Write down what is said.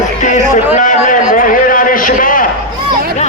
कुस्ती सुटणार नाही. मोहीर आणि शुभा.